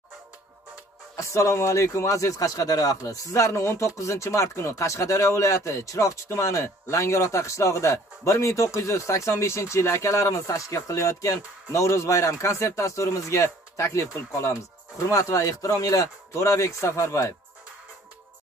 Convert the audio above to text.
Assalomu alaykum, aziz Qashqadaryo ahli. Sizlarni 19-mart kuni Qashqadaryo viloyati Chiroqchi tumani Langarota qishlog'ida 1985-yil akalarimiz tashkil qilayotgan Navro'z bayram konsert dasturimizga taklif qilib qolamiz. Hurmat va ehtirom ila To'rabek Safarbayev.